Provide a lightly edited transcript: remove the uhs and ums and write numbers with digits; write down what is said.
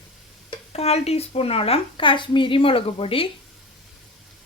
1/4 ടീസ്പൂണോളം കാശ്മീരി മുളക് പൊടി.